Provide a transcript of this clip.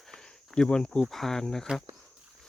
อยู่บนภูพานนะครับ